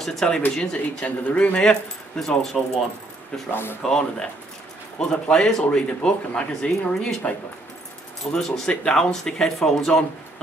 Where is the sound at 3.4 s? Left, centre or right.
Left.